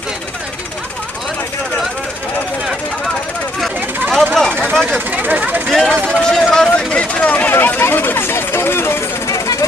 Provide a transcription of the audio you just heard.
Abla, bakın. Bir yerinizde bir şey varsa geçin ambulansa. Bir şey istemiyoruz.